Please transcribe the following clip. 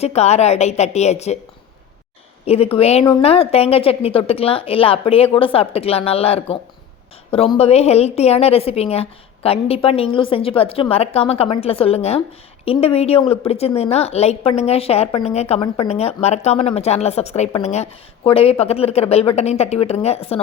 கார அடை தட்டியாச்சு. இதுக்கு வேணும்னா தேங்காய் சட்னி தொட்டுக்கலாம், இல்லை அப்படியே கூட சாப்பிட்டுக்கலாம், நல்லாயிருக்கும். ரொம்பவே ஹெல்த்தியான ரெசிபிங்க. கண்டிப்பாக நீங்களும் செஞ்சு பார்த்துட்டு மறக்காமல் கமெண்ட்டில் சொல்லுங்கள். இந்த வீடியோ உங்களுக்கு பிடிச்சிருந்ததுன்னா லைக் பண்ணுங்கள், ஷேர் பண்ணுங்கள், கமெண்ட் பண்ணுங்கள். மறக்காமல் நம்ம சேனலை சப்ஸ்கிரைப் பண்ணுங்கள். கூடவே பக்கத்தில் இருக்கிற பெல் பட்டனையும் தட்டி விட்டுருங்க. ஸோ.